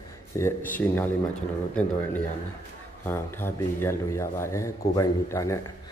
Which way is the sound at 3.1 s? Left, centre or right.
Centre.